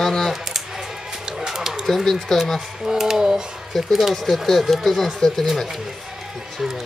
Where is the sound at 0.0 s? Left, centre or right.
Centre.